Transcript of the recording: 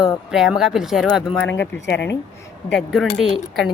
ప్రేమగా పిలిచారు, అభిమానంగా పిలిచారని దగ్గరుండి ఇక్కడ.